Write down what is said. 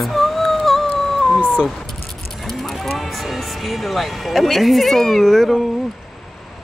He's so. Oh my God, I'm so scared to like hold. And he's so little.